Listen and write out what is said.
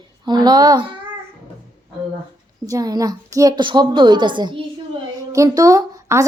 আল্লাহ। আল্লাহ। জানি না কি একটা শব্দ হইতাছে। কিন্তু।